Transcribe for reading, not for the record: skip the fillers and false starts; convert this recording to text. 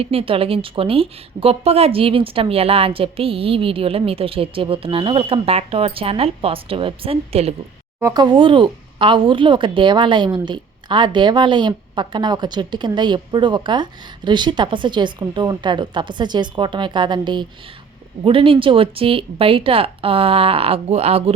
వీటిని తొలగించుకొని గొప్పగా జీవించడం ఎలా అని చెప్పి ఈ వీడియోలో మీతో షేర్ చేయబోతున్నాను. Welcome back to our channel Positive Vibes and Telugu. ఒక ఊరు, ఆ ఊర్లో ఒక దేవాలయం ఉంది. ఆ దేవాలయం పక్కన ఒక చెట్టు కింద ఎప్పుడు ఒక ఋషి తపస్సు చేసుకుంటూ ఉంటాడు. తపస్సు చేసుకోవటమే కాదండి, గుడి నుంచి వచ్చి బయట ఆ గురు.